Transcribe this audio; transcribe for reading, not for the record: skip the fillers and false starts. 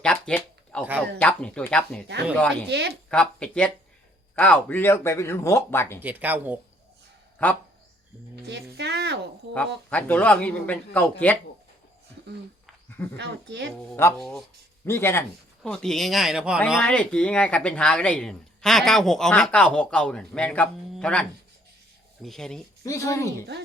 จับเจ็ดเอา ครับ เอาจับนี่ตัวจับนี่ จับ ตัวจอนี่ เป็นเจ็ด ครับเป็นเจ็ดเก้าเลี้ยวไปเป็นหกบาทนี่ 796 ครับ 796 ครับคันตัวรองนี่มันเป็น97 97 ครับ มีแค่นั้น โอ้ตีง่ายๆนะพ่อเนาะ ง่ายๆได้ตีง่ายๆครับเป็นหาก็ได้นี่ 596เอาไหม 596 9นั่นแม่นครับเท่านั้น มีแค่นี้ มีแค่นี้ ตัว